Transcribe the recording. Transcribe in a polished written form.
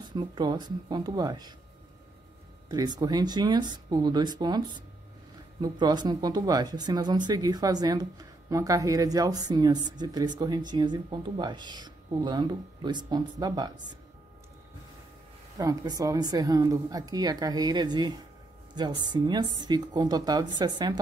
No próximo ponto baixo. 3 correntinhas, pulo 2 pontos, no próximo ponto baixo. Assim, nós vamos seguir fazendo uma carreira de alcinhas de 3 correntinhas em ponto baixo, pulando 2 pontos da base. Pronto, pessoal, encerrando aqui a carreira de alcinhas, fico com um total de 60